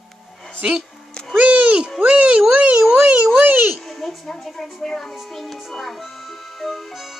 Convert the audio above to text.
See? Wee! Wee! Wee! Wee! Wee! It makes no difference where on the screen you slide.